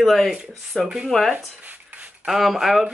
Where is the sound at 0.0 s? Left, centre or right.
Centre.